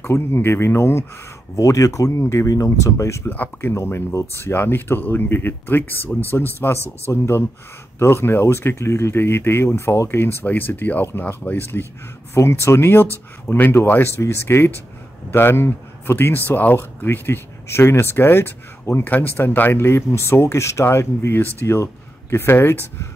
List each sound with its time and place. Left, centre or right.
0.0 s speech: left
1.6 s speech: left
3.3 s speech: left
22.3 s speech: left